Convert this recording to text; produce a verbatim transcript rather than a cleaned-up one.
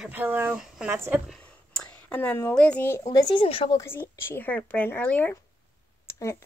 Her pillow, and that's it. And then Lizzie, Lizzie's in trouble because she hurt Bryn earlier. And it,